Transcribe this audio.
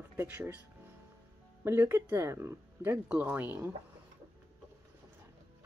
Pictures. But look at them. They're glowing.